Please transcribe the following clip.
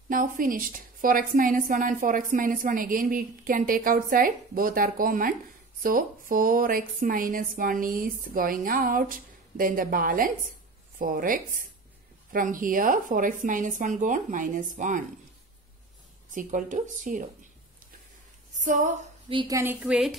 Now finished. 4x minus 1 and 4x minus 1 again we can take outside. Both are common. So 4x minus 1 is going out. Then the balance 4x. From here 4x minus 1 gone, minus 1 is equal to 0. So we can equate.